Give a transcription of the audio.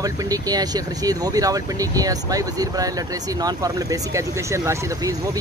रावलपिंडी के हैं, शेख रशीद वो भी रावलपिंडी के हैं, सूबाई वज़ीर बराए literacy non formal basic education Rashid Hafeez वो भी।